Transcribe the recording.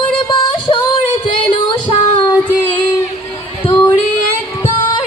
বাসর যেন সাজে, তোরে এক।